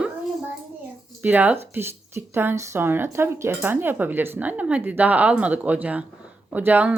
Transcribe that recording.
Anne ben de yapayım. Biraz piştikten sonra tabii ki sen de yapabilirsin annem. Hadi daha almadık ocağa. Ocağın.